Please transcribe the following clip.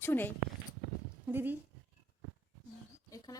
নেই দিদি। এখানে।